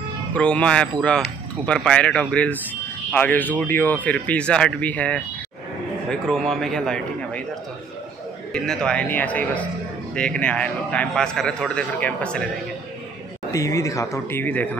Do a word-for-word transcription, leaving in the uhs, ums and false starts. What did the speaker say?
Croma है पूरा, ऊपर pirate of grills, आगे जूडियो, फिर पिज़्ज़ा हट भी है। भाई क्रोमा में क्या लाइटिंग है भाई इधर तो। इतने तो आए नहीं, ऐसे ही बस देखने आए लोग, टाइम पास कर रहे हैं, थोड़ी देर फिर कैंपस चले जाएंगे। टीवी दिखाता हूँ, टीवी देखना।